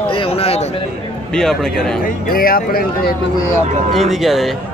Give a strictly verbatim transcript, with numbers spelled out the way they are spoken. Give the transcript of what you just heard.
ये हुना है। भी अपने कह रहे हैं। ये अपने ते दू ये अपने। इंदी क्या है?